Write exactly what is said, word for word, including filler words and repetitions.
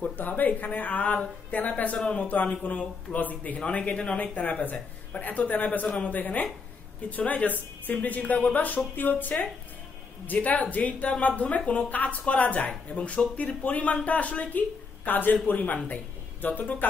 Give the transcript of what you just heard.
করতে হবে। এখানে আর তেনা পেঁচানোর মতো আমি কোনো লজিক দেখি না। অনেকে এটা অনেক তেনা পেঁচায়, বাট এত তেনা পেঁচানোর মতো এখানে কিছু নাই। জাস্ট সিম্পলি চিন্তা করবা, শক্তি হচ্ছে যেটা যেইটার মাধ্যমে কোনো কাজ করা যায়, এবং শক্তির পরিমাণটা আসলে কি, কাজের পরিমাণটাই, যতটুকু।